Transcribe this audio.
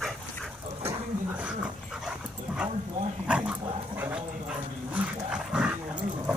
According to the church, the George Washington plaque, along with the Liberty Lee plaque, are being removed.